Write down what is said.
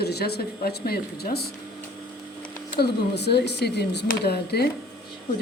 Hafif açma yapacağız. Kalıbımızı istediğimiz modelde.